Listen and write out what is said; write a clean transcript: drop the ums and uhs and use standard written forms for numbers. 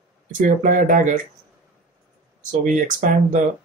If you apply a dagger, so we expand the